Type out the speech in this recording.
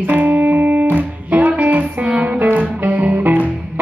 You're just not my baby.